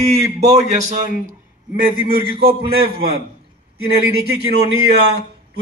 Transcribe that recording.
Μπόλιασαν με δημιουργικό πνεύμα την ελληνική κοινωνία.